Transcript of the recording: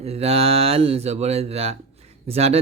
জাল জবর জা, জাটা।